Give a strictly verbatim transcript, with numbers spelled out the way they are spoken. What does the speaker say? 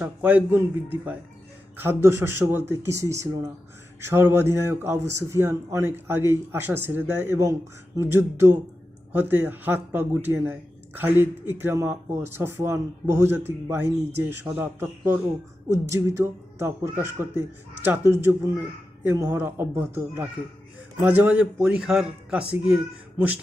কয়েকগুণ বৃদ্ধি পায়। খাদ্যশস্য বলতে কিছুই ছিল না। সর্বাধিনায়ক আবু সুফিয়ান অনেক আগেই আশা ছেড়ে দেয় এবং যুদ্ধ হতে হাত পা গুটিয়ে নেয়। খালিদ, ইকরামা ও সফওয়ান বহুজাতিক বাহিনী যে সদা তৎপর ও উজ্জীবিত তা প্রকাশ করতে চাতুর্যপূর্ণ এ মহড়া অব্যাহত রাখে। মাঝে মাঝে পরিখার কাছে গিয়ে মুসলিম।